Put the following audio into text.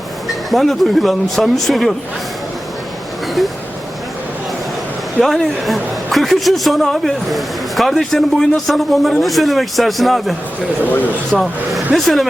Ben de duygulandım, samimi söylüyorum. Yani 43 yıl sonra abi kardeşlerin boyuna sarılıp onlara ne söylemek istersin abi? Sağ ol. Ne söylemek